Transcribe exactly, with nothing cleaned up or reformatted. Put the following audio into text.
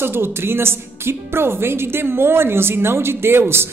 Doutrinas que provêm de demônios e não de Deus.